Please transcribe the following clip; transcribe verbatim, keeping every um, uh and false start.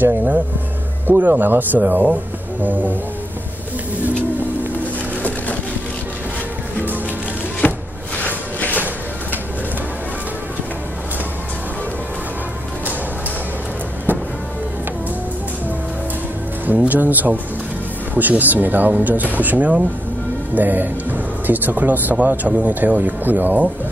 디자인을 꾸려 나갔어요. 어. 운전석 보시겠습니다. 운전석 보시면 네, 디지털 클러스터가 적용이 되어 있고요.